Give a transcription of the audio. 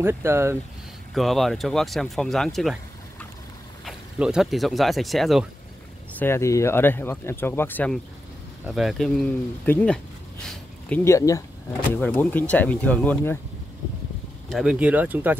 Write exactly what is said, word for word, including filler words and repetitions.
Hết uh, cửa vào để cho các bác xem form dáng chiếc này. Nội thất thì rộng rãi sạch sẽ rồi. Xe thì ở đây bác, em cho các bác xem về cái kính này, kính điện nhá. Thì gọi là bốn kính chạy bình thường luôn nhé. Đấy, bên kia nữa chúng ta.